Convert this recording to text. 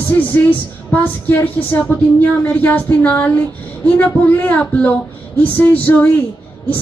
Εσύ ζεις, πας και έρχεσαι από τη μια μεριά στην άλλη. Είναι πολύ απλό. Είσαι η ζωή.